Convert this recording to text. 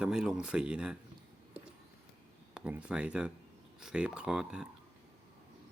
จะไม่ลงสีนะฮะ สงสัยจะ save cost นะฮะ